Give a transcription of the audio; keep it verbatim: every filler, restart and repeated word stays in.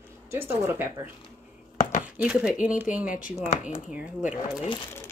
Just a little pepper. You could put anything that you want in here, literally.